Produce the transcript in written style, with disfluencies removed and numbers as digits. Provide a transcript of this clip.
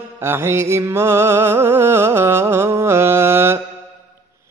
אחי אמו.